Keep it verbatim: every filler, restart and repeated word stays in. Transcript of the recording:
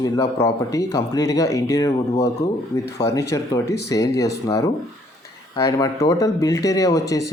Villa property కంప్లీట్గా interior wood work with furniture తోటి sale చేస్తున్నారు. అండ్ మన total built area వచ్చేసి.